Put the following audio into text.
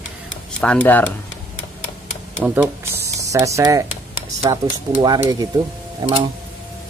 Standar untuk cc 110-an kayak gitu emang.